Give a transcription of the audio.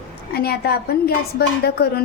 आणि आता आपण गॅस बंद करून.